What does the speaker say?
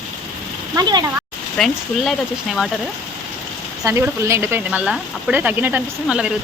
మంచి పెట్టవా? Friends, full అయితే వచ్చేసినాయి వాటర్. సంధి కూడా ఫుల్ నిండిపోయింది. మళ్ళీ అప్పుడే తగ్గినట్టు అనిపిస్తుంది, మళ్ళీ పెరుగుతుంది.